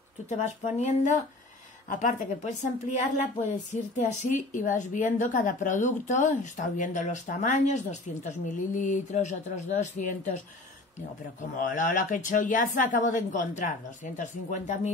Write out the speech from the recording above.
Tú te vas poniendo, aparte que puedes ampliarla, puedes irte así y vas viendo cada producto. He estado viendo los tamaños, 200 mililitros, otros 200. Digo, pero como la que chollaza acabo de encontrar, 250